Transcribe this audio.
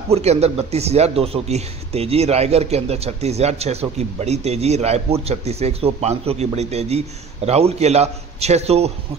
नागपुर के अंदर 32,200 की तेजी, रायगढ़ के अंदर 36,600 की बड़ी तेजी, रायपुर 36,100 500 की बड़ी तेजी, राउरकेला 600।